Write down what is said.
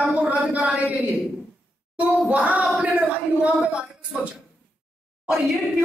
को रद्द कराने के लिए, तो वहां अपने में भाई युवाओं के बारे में सोचा। और ये।